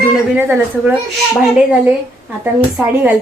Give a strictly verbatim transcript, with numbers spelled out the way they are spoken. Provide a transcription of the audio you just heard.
धुणं बिणं झालं सगळं, भांडे झाले. आता मी साडी घालते.